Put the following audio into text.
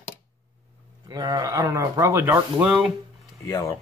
I don't know, probably dark blue. Yellow.